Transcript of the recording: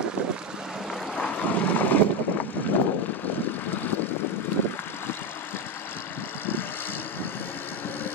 (no speech)